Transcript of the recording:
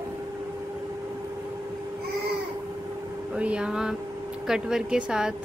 और यहाँ कटवर्क के साथ।